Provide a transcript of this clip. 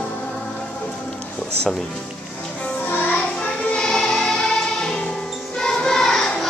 Got Sunny.